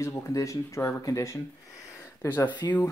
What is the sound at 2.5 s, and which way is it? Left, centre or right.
Speech, left.